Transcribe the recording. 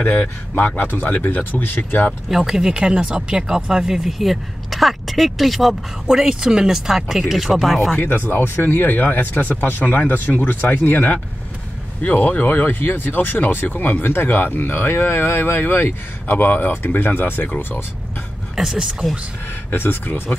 Der Makler hat uns alle Bilder zugeschickt gehabt. Ja, okay, wir kennen das Objekt auch, weil wir hier tagtäglich oder ich zumindest tagtäglich vorbeifahren. Okay, das ist auch schön hier, ja. S-Klasse passt schon rein, das ist schon ein gutes Zeichen hier, ne? Ja, hier sieht auch schön aus hier. Guck mal, im Wintergarten. Oi, oi, oi, oi. Aber auf den Bildern sah es sehr groß aus. Es ist groß. Es ist groß.